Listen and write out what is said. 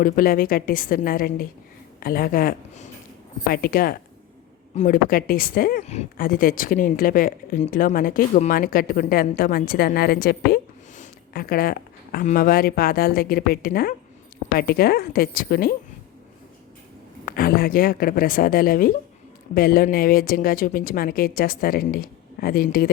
ముడుపులు అవి కట్టిస్తున్నారండి. అలాగా పటిక ముడుపు కట్టిస్తే అది తెచ్చుకుని ఇంట్లో మనకి గుమ్మానికి కట్టుకుంటే ఎంతో మంచిది అన్నారని చెప్పి అక్కడ అమ్మవారి పాదాల దగ్గర పెట్టిన పటిక తెచ్చుకుని అలాగే అక్కడ ప్రసాదాలు అవి బెల్లం నైవేద్యంగా చూపించి మనకే ఇచ్చేస్తారండి. అది ఇంటికి.